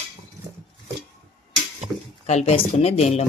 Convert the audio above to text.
కలిపేసుకుని దీనిలో.